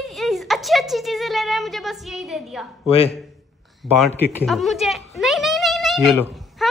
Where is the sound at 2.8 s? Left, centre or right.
Centre.